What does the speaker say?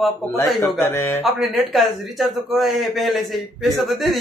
आपको पता ही होगा। आपने नेट का रिचार्ज तो कराया है पहले से ही, पैसा तो दे।